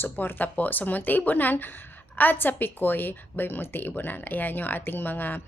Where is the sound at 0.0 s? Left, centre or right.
Left.